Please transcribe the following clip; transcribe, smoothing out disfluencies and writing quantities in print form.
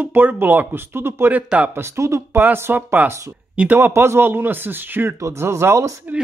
Por blocos, tudo por etapas, tudo passo a passo. Então, após o aluno assistir todas as aulas, ele